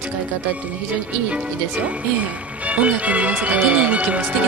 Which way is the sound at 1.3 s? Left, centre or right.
Right.